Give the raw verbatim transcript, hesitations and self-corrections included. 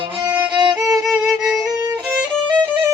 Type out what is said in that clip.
(no speech)